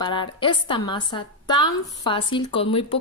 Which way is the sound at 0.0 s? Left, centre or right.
Centre.